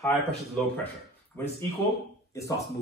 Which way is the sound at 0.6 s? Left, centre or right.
Centre.